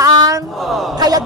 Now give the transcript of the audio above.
Kaya.